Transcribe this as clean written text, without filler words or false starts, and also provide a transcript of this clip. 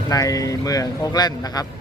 ในเมืองโอ๊กแลนด์นะครับ